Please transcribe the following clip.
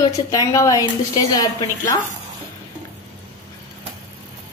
வச்ச தேங்காவை இந்த ஸ்டேஜில் ஆட் பண்ணிக்கலாம்.